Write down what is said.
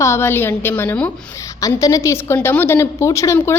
కావాలి అంటే మనము అంతనే తీసుకుంటాము, దాన్ని పూడ్చడం కూడా.